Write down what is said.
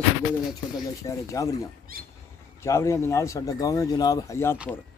سرگودھے دا چھوٹا جیہا شہر ہے جھاوریاں۔ جھاوریاں دے نال ساڈا گاؤں ہے جناب حیات پور۔